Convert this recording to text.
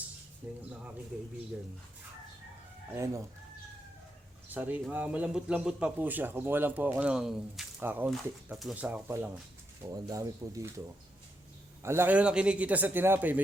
Ng aking kaibigan. Ayan o. Malambot-lambot pa po siya. Kumuha lang po ako ng kakaunti. Tatlong sako pa lang. O, ang dami po dito. Ang laki na kinikita sa tinapay. May